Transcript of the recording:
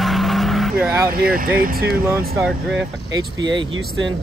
We are out here, day 2, Lone Star Drift, HPA Houston.